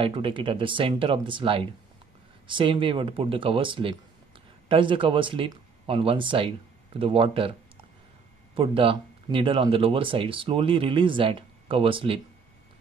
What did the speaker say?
Try to take it at the center of the slide. Same way we have to put the cover slip. Touch the cover slip on one side to the water. Put the needle on the lower side. Slowly release that cover slip.